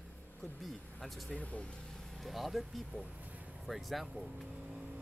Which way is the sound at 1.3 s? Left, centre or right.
Left.